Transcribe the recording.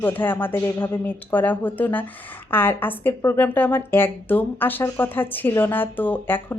বোধহয় আমাদের এভাবে মিট করা হতো না। আর আজকের প্রোগ্রামটা আমার একদম আসার কথা ছিল না, তো এখন।